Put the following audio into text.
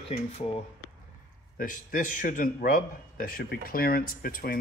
Looking for this shouldn't rub. There should be clearance between.